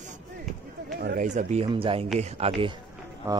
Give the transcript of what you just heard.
और गाइस अभी हम जाएंगे आगे।